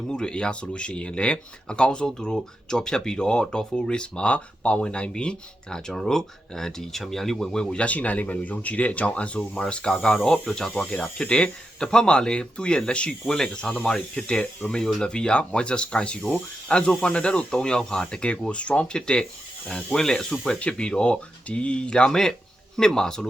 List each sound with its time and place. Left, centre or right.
0.1 s speech: left
5.9 s speech: centre
7.7 s speech: left
7.9 s speech: left; by 10.7 s centre
10.8 s speech: left
20.6 s speech: left